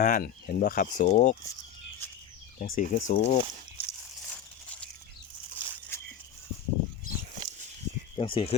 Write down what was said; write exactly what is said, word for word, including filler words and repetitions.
นเห็นบ่ครับสุก จังสี่คือสุก จังสี่คือ